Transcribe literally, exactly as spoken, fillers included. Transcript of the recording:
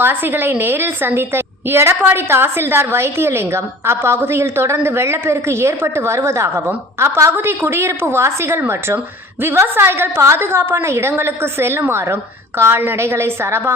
வாசிகளை நேரில் சந்தித்த எடப்பாடி தாசில்தார் வைத்தியலிங்கம் அப்பகுதியில் தொடர்ந்து வெள்ளப்பெருக்கு ஏற்பட்டு வருவதாகவும், அப்பகுதி குடியிருப்பு வாசிகள் மற்றும் விவசாயிகள் பாதுகாப்பான இடங்களுக்கு செல்லுமாறும், கால்நடைகளை சரபா.